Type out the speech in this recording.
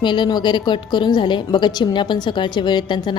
Melon वगैरे cut करून झाले. बघा, चिमण्या पण सकाळच्या वेळेत त्यांचा.